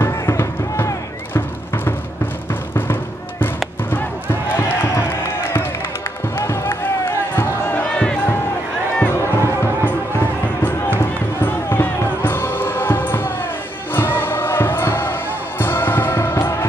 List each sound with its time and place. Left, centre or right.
0.0 s music: left
2.7 s music: left
4.6 s a sound: left
6.3 s a sound: left
7.7 s crowd: centre
9.0 s music: left